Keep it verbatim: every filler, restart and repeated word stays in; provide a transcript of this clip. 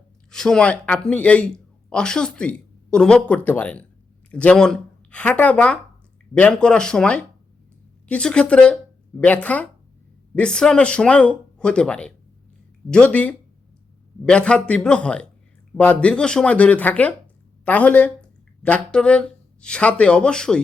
সময় আপনি এই অস্বস্তি অনুভব করতে পারেন, যেমন হাঁটা বা ব্যায়াম করার সময়। কিছু ক্ষেত্রে ব্যথা বিশ্রামের সময়ও হতে পারে। যদি ব্যথা তীব্র হয় বা দীর্ঘ সময় ধরে থাকে, তাহলে ডাক্তারের সাথে অবশ্যই।